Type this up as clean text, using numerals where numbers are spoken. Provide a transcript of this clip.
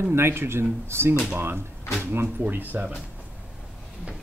Nitrogen single bond is 147.